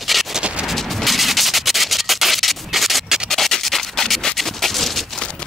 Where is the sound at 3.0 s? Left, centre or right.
Centre.